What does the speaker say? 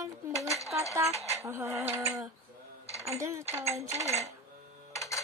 Berkata, hahaha, Anda ngetawain saya.